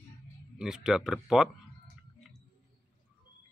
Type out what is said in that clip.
Ini sudah berpot.